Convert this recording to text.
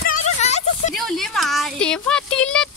Det er jo lige mig. Det var lille.